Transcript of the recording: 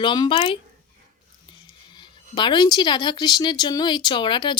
লম্বায় 12 ইঞ্চি রাধাকৃষ্ণের জন্য এই চওড়াটা।